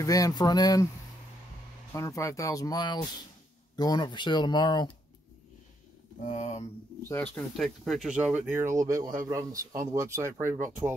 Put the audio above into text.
Van front end, 105,000 miles, going up for sale tomorrow. Zach's going to take the pictures of it here in a little bit. We'll have it on the website probably about 12